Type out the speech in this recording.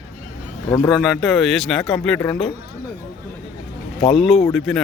రెండు రెండు అంటే వేసినా కంప్లీట్ రెండు పళ్ళు ఉడిపిన.